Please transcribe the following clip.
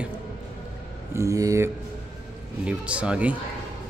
ये लिफ्ट्स आ गई।